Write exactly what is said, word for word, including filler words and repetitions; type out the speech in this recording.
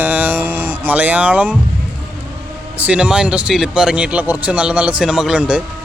Malayalam cinema ഇൻഡസ്ട്രിയിൽ ഇപ്പോൾ ഇറങ്ങിയിട്ടുള്ള കുറച്ച് നല്ല നല്ല സിനിമകളുണ്ട്.